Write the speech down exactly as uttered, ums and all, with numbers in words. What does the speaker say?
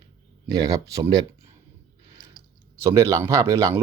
นี่แหละครับ สมเด็จ สมเด็จหลังภาพหรือหลัง